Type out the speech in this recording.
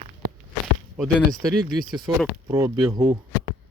11 рік, 240 пробігу.